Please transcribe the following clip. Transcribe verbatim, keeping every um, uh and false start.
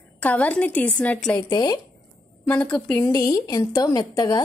కవర్ని తీసినట్లయితే మనకు పిండి ఎంతో మెత్తగా.